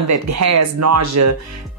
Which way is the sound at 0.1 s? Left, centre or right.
Right.